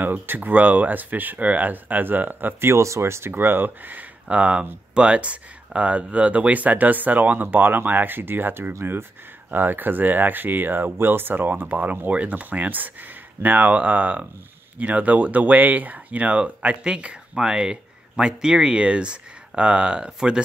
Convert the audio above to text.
To grow as fish, or as a fuel source to grow. But the waste that does settle on the bottom, I actually do have to remove, because it actually will settle on the bottom or in the plants. Now, the way, I think my theory is for this.